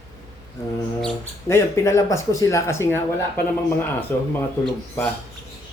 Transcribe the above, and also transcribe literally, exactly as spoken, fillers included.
Ah, ngayon, pinalabas ko sila kasi nga wala pa namang mga aso, mga tulog pa.